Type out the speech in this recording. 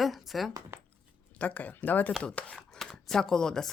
Це таке. Давайте тут. Ця колода.